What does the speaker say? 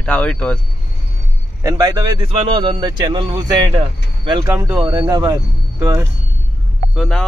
How it was. And by the way, this one was on the channel who said welcome to Aurangabad to us. So now.